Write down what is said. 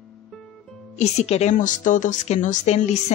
Y si queremos todos que nos den licencia.